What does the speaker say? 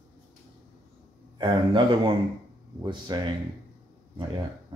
And another one was saying, not yet.